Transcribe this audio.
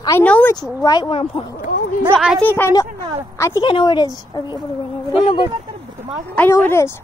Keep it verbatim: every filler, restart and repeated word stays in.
I know it's right where I'm pointing. So I think I know. I think I know where it is. Are we able to run over there? I know where it is.